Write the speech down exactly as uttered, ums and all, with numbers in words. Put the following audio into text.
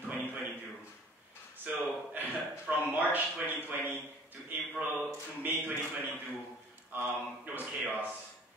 twenty twenty-two. So from March twenty twenty to April to May twenty twenty-two, um, it was chaos.